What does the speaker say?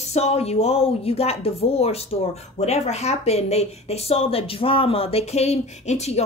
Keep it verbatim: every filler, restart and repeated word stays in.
Saw you, oh, you got divorced or whatever happened. They, they saw the drama. They came into your